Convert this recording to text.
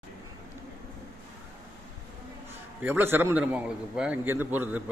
இப்போ எவ்வளோ சிரமம் தெரியுமா உங்களுக்கு இப்போ இங்கேருந்து போகிறது? இப்போ.